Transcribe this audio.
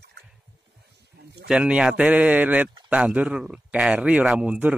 Jan niate le tandur keri ora mundur.